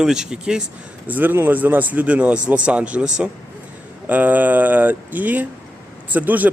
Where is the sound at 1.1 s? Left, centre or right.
Right.